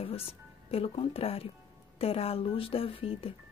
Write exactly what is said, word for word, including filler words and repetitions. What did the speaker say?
Pelo contrário, terá a luz da vida.